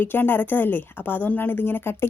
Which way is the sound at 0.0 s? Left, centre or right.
Left.